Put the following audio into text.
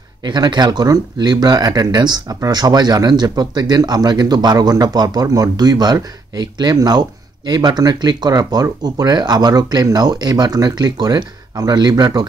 এখানে খেয়াল করুন লিব্রা অ্যাটেন্ডেন্স, আপনারা সবাই জানেন যে প্রত্যেকদিন আমরা কিন্তু 12 ঘন্টা পর পর মোট দুইবার এই ক্লেম নাও এই বাটনে ক্লিক করার পর উপরে আবারও ক্লেম নাও এই বাটনে ক্লিক করে আমরা লিব্রা টোকেন।